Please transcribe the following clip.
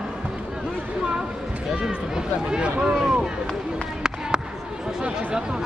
Скажи, чтобы руками делали. Красавчик, готов.